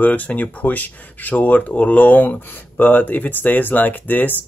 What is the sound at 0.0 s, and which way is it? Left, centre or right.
Speech, left.